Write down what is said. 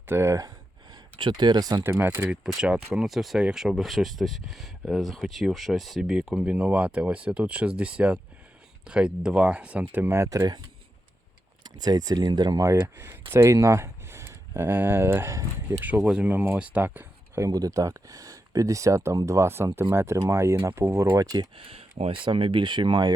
64 см від початку. Ну, це все, якщо би хтось захотів щось собі комбінувати. Ось тут 60, хай 2 см. Цей циліндр має. Цей на, якщо візьмемо ось так, хай буде так, 52 см має на повороті. Ось, саме більший має.